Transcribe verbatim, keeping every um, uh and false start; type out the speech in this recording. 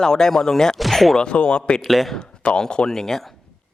เราได้บอลตรงเนี้ยคู่ต่อสู้มาปิดเลยสองคนอย่างเงี้ย